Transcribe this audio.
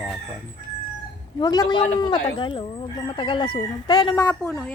Huwag lang yung matagal, oh. Huwag lang matagal na sunog. Tayo ng mga puno.